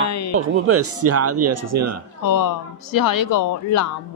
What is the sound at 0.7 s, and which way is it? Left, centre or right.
Speech, right.